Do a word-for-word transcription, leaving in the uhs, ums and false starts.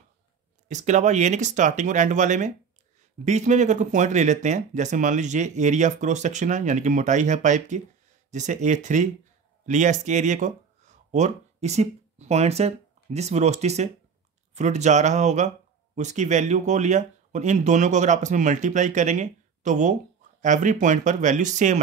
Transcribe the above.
इसके अलावा ये नहीं कि स्टार्टिंग और एंड वाले में, बीच में भी अगर कोई पॉइंट ले लेते हैं, जैसे मान लीजिए area of cross section है, यानी कि मोटाई है पाइप की, जैसे ए थ्री लिया इसके एरिया को, और इसी पॉइंट से जिस वेलोसिटी से फ्लूइड जा रहा होगा उसकी वैल्यू को लिया, और इन दोनों को अगर आपस में मल्टीप्लाई करेंगे तो वो एवरी पॉइंट पर वैल्यू सेम।